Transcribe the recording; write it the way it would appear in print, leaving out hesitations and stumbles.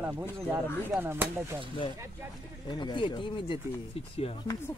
ಮೂಜಿ ಮೂಜಿ ಆರು ಲೀಗಾನ ಮಂಡ ಟೀಮ್ ಇಜ್ಜತಿ. 6.